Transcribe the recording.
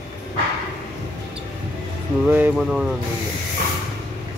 నువ్వే ఏమన్నావు అని అంటుండే.